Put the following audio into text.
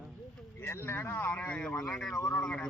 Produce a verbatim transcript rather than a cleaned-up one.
ಎಲ್ಲ ಮಲ್ಲಾಂಡಿ ಊರೊಳಗಡೆ.